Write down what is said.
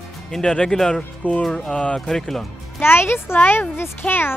in their regular school curriculum. I just love this camp.